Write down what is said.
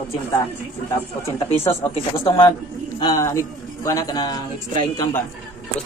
80 pesos. Okay, sa gustong mag kuha na kanang extra income ba?